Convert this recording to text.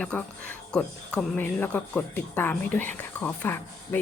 แล้วก็กดคอมเมนต์แล้วก็กดติดตามให้ด้วยนะคะ ขอฝากไว้